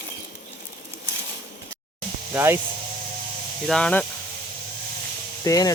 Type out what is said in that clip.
Guys, ഇതാണ് തേൻ.